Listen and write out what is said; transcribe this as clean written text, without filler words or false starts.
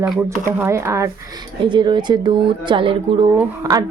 গুড় যেটা হয়। আর এই যে রয়েছে দুধ, চালের গুঁড়ো, আর।